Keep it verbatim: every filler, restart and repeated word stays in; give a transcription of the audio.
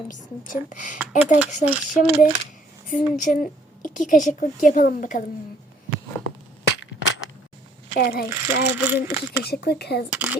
Sizin için. Evet arkadaşlar, şimdi sizin için iki kaşıklık yapalım bakalım. Evet arkadaşlar, bugün iki kaşıklık.